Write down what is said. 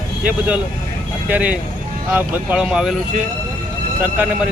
તે બદલ અત્યારે આ બંધ પાડવામાં આવેલું છે. સરકારને મારી